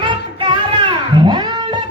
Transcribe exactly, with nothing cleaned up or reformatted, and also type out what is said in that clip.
ಚಮತ್ಕಾರ. ಹೆಂಡ.